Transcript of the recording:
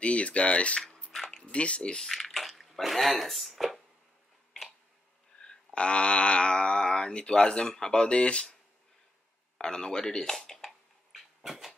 These guys, this is bananas. I need to ask them about this. I don't know what it is.